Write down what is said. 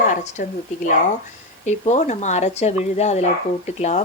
அரைச்சிட்டு வந்து ஊற்றிக்கலாம். இப்போது நம்ம அரைச்ச விழுதை அதில் போட்டுக்கலாம்.